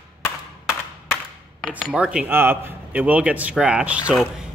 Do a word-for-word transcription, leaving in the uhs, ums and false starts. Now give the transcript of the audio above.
It's marking up. It will get scratched. So